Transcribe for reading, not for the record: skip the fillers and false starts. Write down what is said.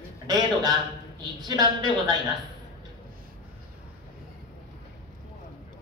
0度が1番でございます。